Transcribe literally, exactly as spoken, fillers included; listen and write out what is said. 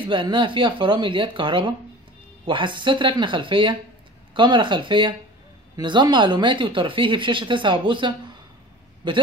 بأنها فيها فرامل يد كهرباء وحساسات ركنة خلفية، كاميرا خلفية، نظام معلوماتي وترفيهي بشاشة تسعة بوصة.